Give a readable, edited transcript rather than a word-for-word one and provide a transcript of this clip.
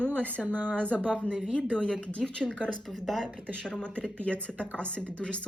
Наткнулася на забавне відео, як дівчинка розповідає про те, що ароматерапія — це така собі дуже.